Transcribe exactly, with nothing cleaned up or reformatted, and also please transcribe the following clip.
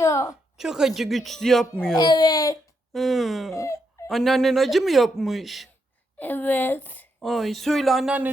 Çok acı güçlü yapmıyor. Evet. Hı. Anneannen acı mı yapmış? Evet. Ay söyle anneannen.